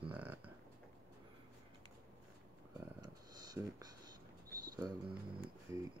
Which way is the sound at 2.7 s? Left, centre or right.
Centre.